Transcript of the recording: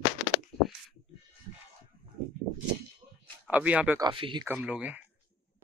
अभी यहाँ पे काफ़ी ही कम लोग हैं।